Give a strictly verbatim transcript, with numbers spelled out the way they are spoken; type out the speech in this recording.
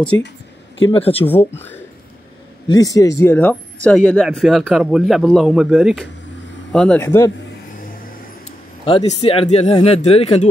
خوتي كما كتشوفوا les sièges ديالها حتى هي لاعب فيها الكربون اللعب، اللهم بارك. أنا الحباب هذه السعر ديالها هنا الدراري كندوي.